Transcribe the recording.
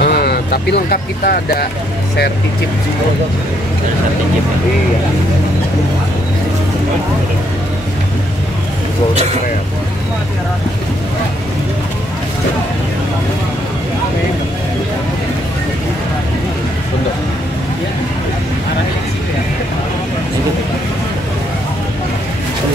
Nah, tapi lengkap kita ada sertichip semua. Sertichip. Iya. Golden Rare. Untuk.